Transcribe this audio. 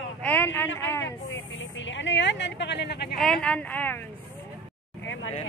N and M's. Pili-pili. Ano yun? Ano pangalan ng kanya? N and M's. M and